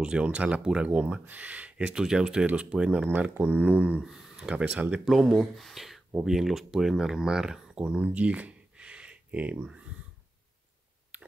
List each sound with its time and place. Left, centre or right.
0.0 s speech: right
2.0 s speech: centre
4.0 s a sound: centre
4.5 s speech: centre
5.0 s speech: centre; by 9.7 s right
9.7 s a sound: right